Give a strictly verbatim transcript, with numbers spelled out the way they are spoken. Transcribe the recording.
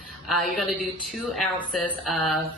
Uh, you're gonna do two ounces of